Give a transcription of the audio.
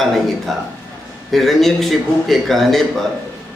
नहीं था। हिरण्यकशिपु के कहने पर।